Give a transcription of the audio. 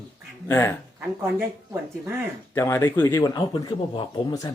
กัน เออ กันก่อนยายอ้วนสิมา จังว่าได้คุยกับยายอ้วนเอ้าเพิ่นคือบ่บอกผมว่าซั่น